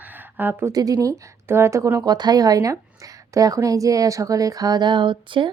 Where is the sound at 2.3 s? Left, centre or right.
Right.